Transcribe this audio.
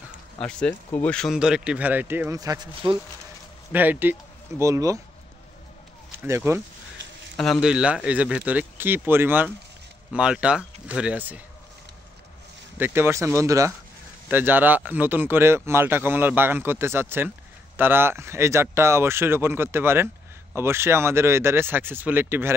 আসছে। খুবই সুন্দর একটি ভ্যারাইটি এবং সাকসেসফুল ভ্যারাইটি বলবো। দেখুন আলহামদুলিল্লাহ, এই যে ভেতরে কি পরিমাণ মালটা ধরে আছে দেখতে পাচ্ছেন বন্ধুরা। তাই যারা নতুন করে মালটা কমলার বাগান করতে চাচ্ছেন তারা এই জাতটা অবশ্যই রোপণ করতে পারেন। অবশ্যই আমাদের ওয়েদারে সাকসেসফুল একটি ভ্যারাইটি।